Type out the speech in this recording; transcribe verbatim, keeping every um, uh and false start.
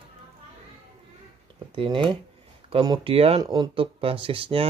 Seperti ini. Kemudian untuk basisnya.